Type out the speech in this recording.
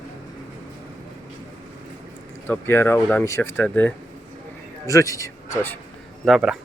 Dopiero uda mi się wtedy wrzucić coś. Dobra.